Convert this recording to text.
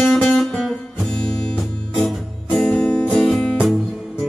(no speech)